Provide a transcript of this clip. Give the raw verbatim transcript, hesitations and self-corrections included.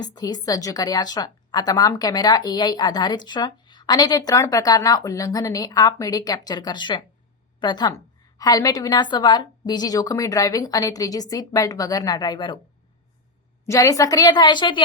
થી સજ્જ કર્યા છે. આ તમામ કેમેરા એઆઈ આધારિત છે અને તે ત્રણ પ્રકારના ઉલ્લંઘનને આપમેળે કેપ્ચર કરશે. પ્રથમ, હેલ્મેટ વિના સવાર, બીજી, જોખમી ડ્રાઇવિંગ અને ત્રીજી, સીટ બેલ્ટ વગરના ડ્રાઈવરો. જ્યારે સક્રિય થાય છે.